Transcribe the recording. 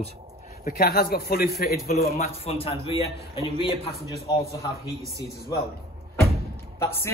The car has got fully fitted velour mat front and rear, and your rear passengers also have heated seats as well. That same